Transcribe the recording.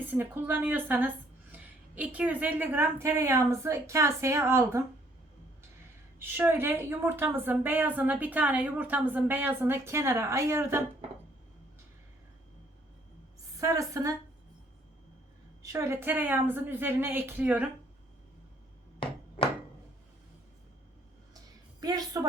Kullanıyorsanız 250 gram tereyağımızı kaseye aldım. Şöyle yumurtamızın beyazını, bir tane yumurtamızın beyazını kenara ayırdım. Sarısını şöyle tereyağımızın üzerine ekliyorum. Bir su